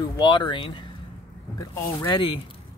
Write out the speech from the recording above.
Watering, but already